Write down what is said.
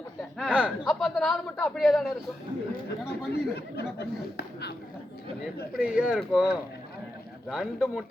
முட்டை. அப்ப அந்த 4 முட்டை அப்படியே தானே இருக்கும். எப்படியே இருக்கும்? ரெண்டு முட்டை.